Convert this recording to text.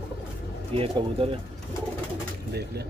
ये कबूतर है, देख लें।